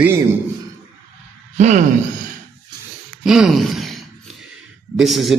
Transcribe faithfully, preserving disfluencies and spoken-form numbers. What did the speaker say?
Beam. Hmm. Hmm. This is a